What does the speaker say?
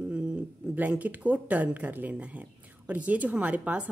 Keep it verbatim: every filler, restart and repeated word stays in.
Blanket को turn कर लेना है। और ये जो हमारे पास।